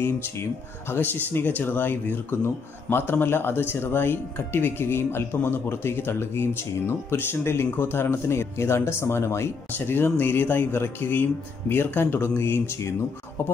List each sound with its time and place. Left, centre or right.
0.0 s speech: left